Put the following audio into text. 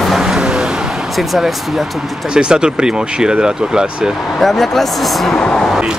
Senza aver studiato in dettaglio. Sei stato il primo a uscire della tua classe? Nella mia classe sì.